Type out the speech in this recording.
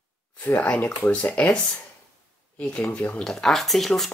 Für eine Größe S häkeln wir 180 Luft.